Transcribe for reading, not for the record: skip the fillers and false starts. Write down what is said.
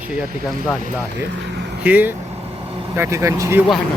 या ठिकाणी झालेला आहे. हे त्या ठिकाणची ही वाहनं.